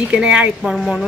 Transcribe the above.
Kene ya ikpọnọ mọ no.